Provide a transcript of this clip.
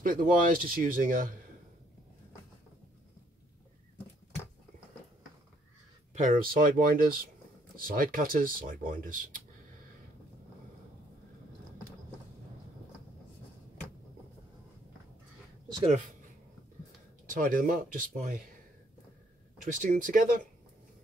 Split the wires just using a pair of sidewinders, side cutters, sidewinders. Just going to tidy them up just by twisting them together.